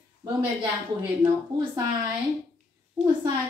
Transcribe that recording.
เบิ่งแบบอย่างผู้เฮ็ดเนาะ ผู้ชาย